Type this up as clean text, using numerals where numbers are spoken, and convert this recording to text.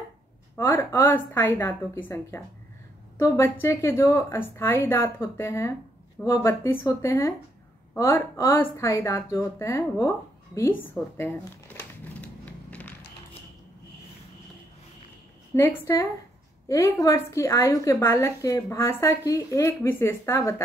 और अस्थायी दांतों की संख्या। तो बच्चे के जो अस्थायी दांत होते हैं वह 32 होते हैं और अस्थायी दांत जो होते हैं वो 20 होते हैं। नेक्स्ट है, 1 वर्ष की आयु के बालक के भाषा की एक विशेषता बताइए।